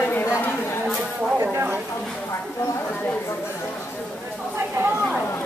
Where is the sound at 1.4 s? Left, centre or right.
Right.